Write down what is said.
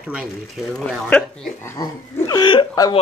To my YouTube. I